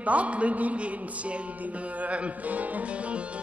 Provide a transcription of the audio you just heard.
Tatlı dilin sevdim.